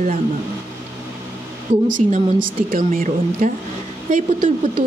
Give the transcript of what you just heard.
Lamang. Kung cinnamon stick ang mayroon ka, ay putol-putulin.